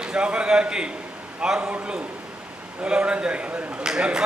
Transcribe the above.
జాఫర్ గారికి 6 ఓట్లు పోలవడం జరిగింది.